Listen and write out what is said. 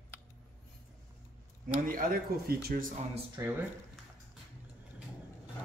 One of the other cool features on this trailer